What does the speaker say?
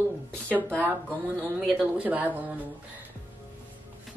Shabab going on. We got the little shabab going on.